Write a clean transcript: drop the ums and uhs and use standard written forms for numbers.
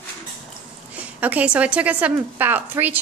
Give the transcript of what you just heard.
Okay, so it took us about 3